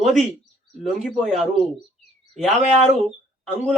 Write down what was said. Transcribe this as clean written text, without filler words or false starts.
Modi లొంగిపోయారు. 56 అంగుళ.